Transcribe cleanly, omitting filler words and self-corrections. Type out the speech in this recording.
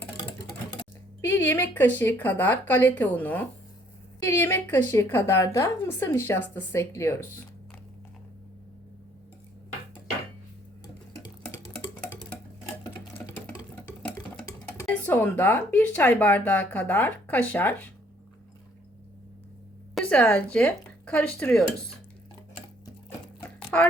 1 yemek kaşığı kadar galeta unu, 1 yemek kaşığı kadar da mısır nişastası ekliyoruz. En sonda 1 çay bardağı kadar kaşar. Güzelce karıştırıyoruz.